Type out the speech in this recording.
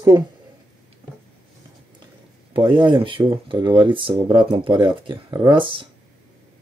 Паяем все, как говорится, в обратном порядке. Раз.